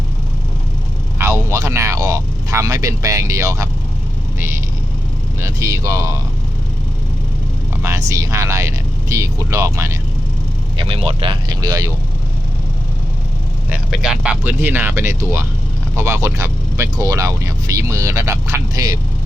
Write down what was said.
เอาหัวคะนาออกทำให้เป็นแปลงเดียวครับ นี่ เนื้อที่ก็ ประมาณ4-5ไร่เนี่ยที่ขุดลอกมาเนี่ย ยังไม่หมดนะยังเหลืออยู่ เนี่ยเป็นการปรับพื้นที่นาไปในตัว เพราะว่าคนขับแมคโครเราเนี่ยฝีมือระดับขั้นเทพ